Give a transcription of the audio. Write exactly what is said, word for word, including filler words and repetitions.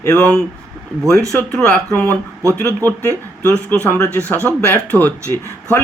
এবং বহির্শত্রুর আক্রমণ প্রতিরোধ করতে তুরস্ক সাম্রাজ্যের শাসক ব্যর্থ হচ্ছে। ফলে।